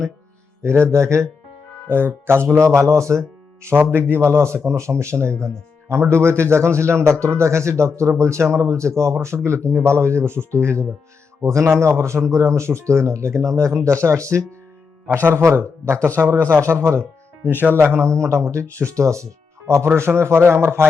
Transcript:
এরা দেখে কাজগুলো ভালো আছে, সব দিক দিয়ে ভালো আছে, কোনো সমস্যা নেই ওখানে। আমি দুবাইতে যখন ছিলাম ডাক্তার দেখাচ্ছি, ডাক্তার বলছে, আমার বলছে অপারেশন করলে তুমি ভালো হয়ে যাবে, সুস্থ হয়ে যাবে। ওখানে আমি অপারেশন করে আমি সুস্থ হই না, লেকিন আমি এখন দেশে আসছি, আসার পরে ডাক্তার সাহেবের কাছে আসার পরে ইনশাল্লাহ এখন আমি মোটামুটি সুস্থ আছি। অপারেশনের পরে আমার।